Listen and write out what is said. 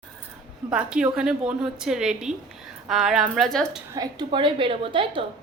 বাকি ওখানে বোন হচ্ছে রেডি, আর আমরা জাস্ট একটু পরে বেরোবো, তাই তো?